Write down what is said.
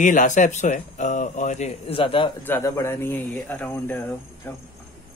ये लासा एप्सो है और ज़्यादा बड़ा नहीं है ये, अराउंड।